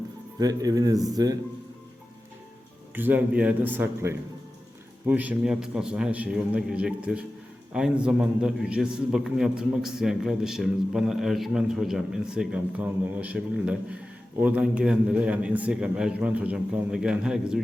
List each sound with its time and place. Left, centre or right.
0.3 s speech: centre
2.9 s a man's voice: centre